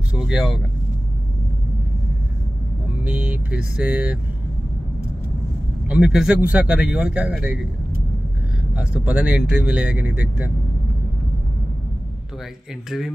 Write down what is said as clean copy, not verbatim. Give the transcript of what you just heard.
सो गया होगा। मम्मी फिर से गुस्सा करेगी और क्या करेगी। आज तो पता नहीं एंट्री मिलेगा कि नहीं, देखते हैं। तो गाइस एंट्री भी।